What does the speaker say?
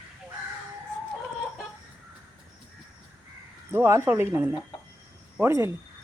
ഇതോ ആൽഫ വിളിക്കണം നിന്നെ, ഓടി ചെല്ല്.